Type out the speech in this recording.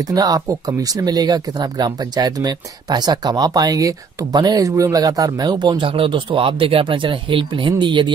कितना आपको कमीशन मिलेगा, कितना आप ग्राम पंचायत में पैसा कमा पाएंगे। तो बने रहे इस वीडियो में लगातार। मैं हूं पवन झाकड़ा दोस्तों, आप देख रहे हैं अपना channel help in Hindi. यदि